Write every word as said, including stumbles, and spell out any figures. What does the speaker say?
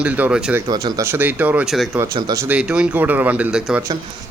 বান্ডিলটাও রয়েছে দেখতে পাচ্ছেন, তার সাথে এইটাও রয়েছে দেখতে পাচ্ছেন, তার সাথে এইটাও ইনকিউবেটরের বান্ডিল দেখতে পাচ্ছেন।